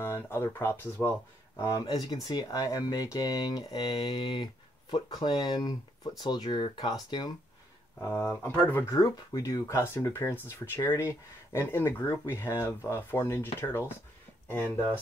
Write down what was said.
Other props as well. As you can see, I am making a Footclan foot soldier costume. I'm part of a group. We do costumed appearances for charity, and in the group we have four Ninja Turtles, and